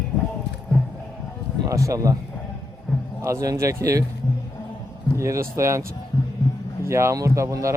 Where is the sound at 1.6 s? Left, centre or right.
Right.